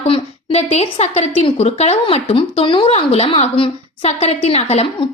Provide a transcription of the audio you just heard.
இந்த தேர் சக்கரத்தின் குறுக்களவு மட்டும் 90 அங்குலம் ஆகும். சக்கரத்தின் அகலம்